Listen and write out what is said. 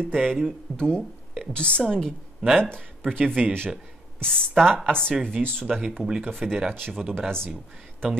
Critério de sangue, né? Porque, veja, está a serviço da República Federativa do Brasil. Então,